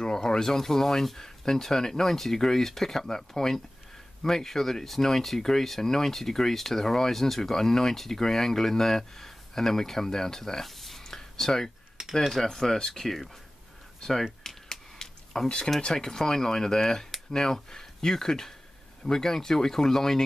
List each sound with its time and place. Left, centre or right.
0.0 s speech: centre
14.4 s a sound: centre
15.9 s speech: centre